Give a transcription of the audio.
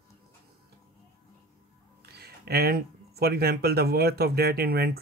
And for example, the worth of that inventory.